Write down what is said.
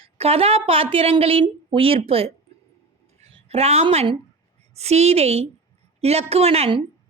கதாபாத்திரங்களின் உயிர்ப்பு. ராமன், சீதை, லக்குவணன்.